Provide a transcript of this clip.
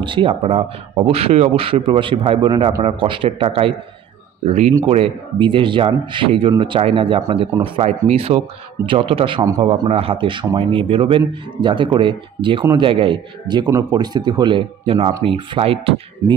বলছি, আপনারা অবশ্যই অবশ্যই প্রবাসী ভাই বোনেরা, আপনারা কষ্টের টাকায় ঋণ করে বিদেশ যান, সেই জন্য চাই না যে আপনাদের কোনো ফ্লাইট মিস হোক। যতটা সম্ভব আপনারা হাতে সময় নিয়ে বেরোবেন, যাতে করে যে কোনো জায়গায় যে কোনো পরিস্থিতি হলে যেন আপনি ফ্লাইট মিস।